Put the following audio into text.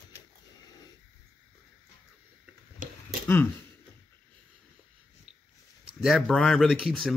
That brine really keeps it